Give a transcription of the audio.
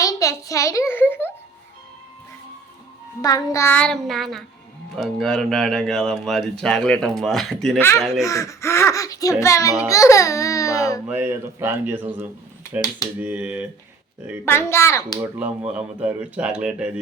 తెచ్చాడు బంగారం నాన్న. బంగారు నాణ్యం కాదమ్మా, అది చాక్లెట్ అమ్మా, తినే చాక్లెట్. చెప్పామనుకో. మా అమ్మాయి ఏదో ప్రాంక్ చేసాం ఫ్రెండ్స్. ఇది బంగారం. కోట్లో అమ్ముతారు చాక్లెట్ అది.